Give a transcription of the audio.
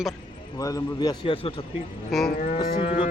Mobile number 82838 80۔